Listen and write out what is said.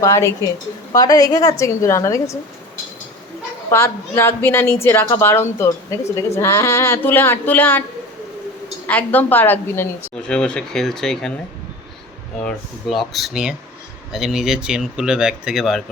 পা রেখে, পাটা রেখে খাচ্ছে কিন্তু রানা, দেখেছো? পা রাখবি না নিচে, রাখা বারণ তোর, দেখেছো দেখেছো? হ্যাঁ হ্যাঁ হ্যাঁ, তুলে হাঁট, তুলে হাঁট, একদম পা রাখবি না নিচে। বসে বসে খেলছে এখানে ওর ব্লকস নিয়ে। আজ নিজের চেন খুলে ব্যাগ থেকে বার।